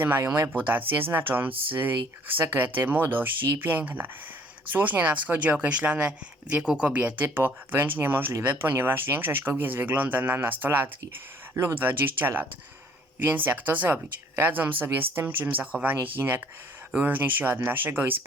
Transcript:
Mają reputację znaczących sekrety młodości i piękna. Słusznie na wschodzie określane wieku kobiety po wręcz niemożliwe, ponieważ większość kobiet wygląda na nastolatki lub 20 lat. Więc jak to zrobić? Radzą sobie z tym, czym zachowanie Chinek różni się od naszego i